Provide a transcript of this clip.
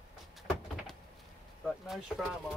Like most farm.